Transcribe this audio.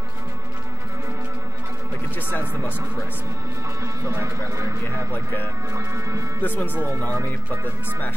Like, it just sounds the most crisp for Land of Barrier. And you have like a... This one's a little gnarly, but the Smash